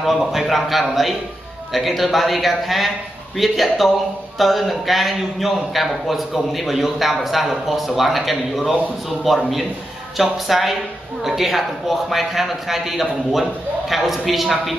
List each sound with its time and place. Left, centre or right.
0.0 s a man's voice: centre